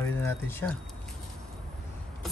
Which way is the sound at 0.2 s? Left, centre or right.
Centre.